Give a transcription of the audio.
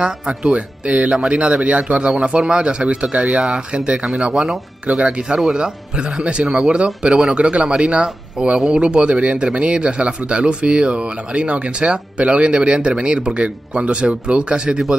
Actúe. La Marina debería actuar de alguna forma. Ya se ha visto que había gente de camino a Wano, creo que era Kizaru, ¿verdad? Perdonadme si no me acuerdo. Pero bueno, creo que la Marina o algún grupo debería intervenir, ya sea la fruta de Luffy o la Marina o quien sea, pero alguien debería intervenir porque cuando se produzca ese tipo